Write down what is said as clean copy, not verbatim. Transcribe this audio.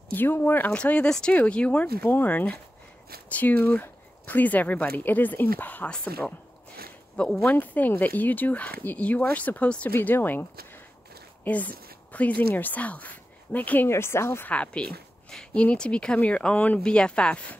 You weren't, I'll tell you this too, you weren't born to please everybody. It is impossible. But one thing that you are supposed to be doing is pleasing yourself, making yourself happy. You need to become your own BFF.